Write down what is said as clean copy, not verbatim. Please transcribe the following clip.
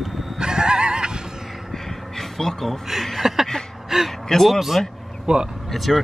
Fuck off. Guess what, boy? What? It's your